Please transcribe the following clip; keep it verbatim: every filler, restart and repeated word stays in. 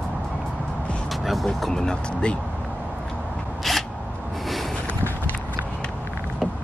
That bolt coming out today.